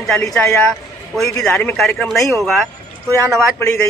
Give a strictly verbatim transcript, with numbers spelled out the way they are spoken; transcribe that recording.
चालीसा या कोई भी धार्मिक कार्यक्रम नहीं होगा, तो यहाँ नमाज पढ़ी गई।